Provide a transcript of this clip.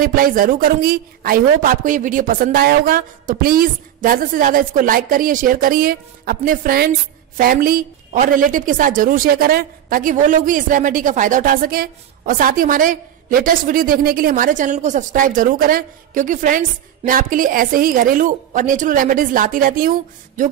Reply जरूर करूंगी। I hope आपको ये वीडियो पसंद आया होगा, तो प्लीज ज्यादा से ज्यादा इसको लाइक करिए, शेयर करिए, अपने फ्रेंड्स, फैमिली और रिलेटिव के साथ जरूर शेयर करें ताकि वो लोग भी इस रेमेडी का फायदा उठा सकें। और साथ ही हमारे लेटेस्ट वीडियो देखने के लिए हमारे चैनल को सब्सक्राइब जरूर करें, क्योंकि फ्रेंड्स मैं आपके लिए ऐसे ही घरेलू और नेचुरल रेमेडीज लाती रहती हूँ जो।